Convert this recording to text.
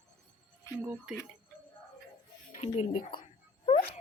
ಹಿಂಗೆ ಹೋಗ್ತೈತೆ, ಹಿಂಗಿರ್ಬೇಕು.